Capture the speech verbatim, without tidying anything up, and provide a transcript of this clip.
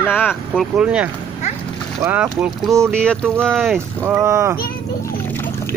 Nah, kulkulnya. Wah, kulkul dia tuh guys. Wah.